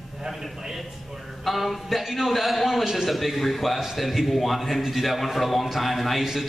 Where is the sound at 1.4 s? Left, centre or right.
Centre.